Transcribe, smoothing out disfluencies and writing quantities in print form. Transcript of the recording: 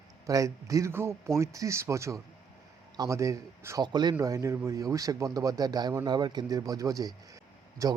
প্রায় দীর্ঘ 35 বছর আমাদের সকলের নয়নের মণি অভিষেক বন্দ্যোপাধ্যায় ডায়মন্ড হারবার কেন্দ্রের বজবজে।